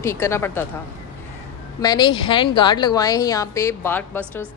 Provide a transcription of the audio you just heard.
ठीक करना पड़ता था। मैंने हैंड गार्ड लगवाए हैं यहाँ पे बार्क बस्टर्स।